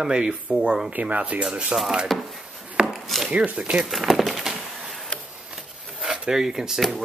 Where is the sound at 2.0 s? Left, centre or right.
Centre.